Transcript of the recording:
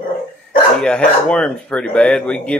He had worms pretty bad. We give